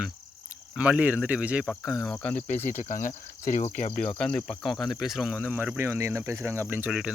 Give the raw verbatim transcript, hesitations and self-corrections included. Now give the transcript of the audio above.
மல்லி இருந்துட்டு விஜய் பக்கம் உட்காந்து பேசிகிட்டு இருக்காங்க. சரி ஓகே, அப்படி உட்காந்து பக்கம் உட்காந்து பேசுகிறவங்க வந்து மறுபடியும் வந்து என்ன பேசுகிறாங்க அப்படின்னு சொல்லிட்டு.